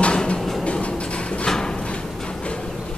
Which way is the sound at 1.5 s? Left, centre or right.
Left.